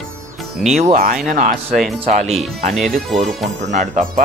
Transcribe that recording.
నీవు ఆయనను ఆశ్రయించాలి అనేది కోరుకుంటున్నాడు తప్ప.